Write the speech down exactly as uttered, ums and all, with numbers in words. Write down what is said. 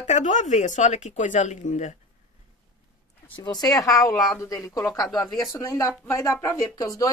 Até do avesso, olha que coisa linda. Se você errar o lado dele e colocar do avesso, nem dá, vai dar pra ver, porque os dois